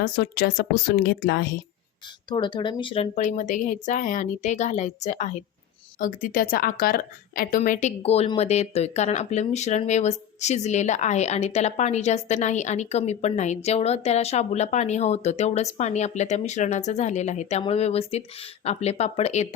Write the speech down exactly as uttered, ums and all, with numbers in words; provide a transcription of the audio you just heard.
स्वच्छ असा पुसून घेतला आहे. थोडं थोडं मिश्रण पळीमध्ये घ्यायचं आहे आणि ते घालायचं आहे. अगदी त्याचा आकार ॲटोमॅटिक गोलमध्ये येतोय, कारण आपलं मिश्रण व्यवस्थित शिजलेलं आहे आणि त्याला पाणी जास्त नाही आणि कमी पण नाही. जेवढं त्याला शाबूला पाणी हवं होतं तेवढंच पाणी आपल्या त्या मिश्रणाचं झालेलं आहे, त्यामुळे व्यवस्थित आपले पापड येतात.